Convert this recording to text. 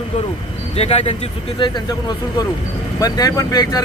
करू, जे काय त्यांची चुकीचं आहे त्यांच्याकडून वसूल करू, पण ते पण बेचारे.